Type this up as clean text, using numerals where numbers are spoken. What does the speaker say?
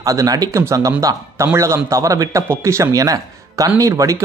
அது நடிக்கும் சங்கம்தான். தமிழகம் தவறவிட்ட பொக்கிஷம் என கண்ணீர் வடிக்கும்.